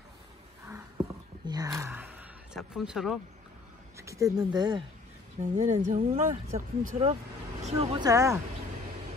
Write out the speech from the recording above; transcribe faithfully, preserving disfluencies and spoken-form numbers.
이야, 작품처럼 이렇게 됐는데 내년엔 정말 작품처럼 키워보자.